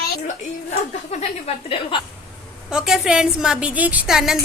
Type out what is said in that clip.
ఈ వ్లాగ్ కాకుండా నీ birthday. Okay friends, మా బిజీక్షిత అన్నం.